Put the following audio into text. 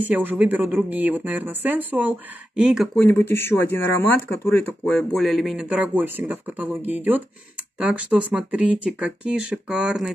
Я уже выберу другие. Вот, наверное, Sensual и какой-нибудь еще один аромат, который такой более или менее дорогой всегда в каталоге идет. Так что смотрите, какие шикарные.